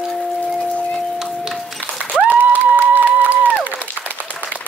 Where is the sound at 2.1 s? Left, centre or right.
Right.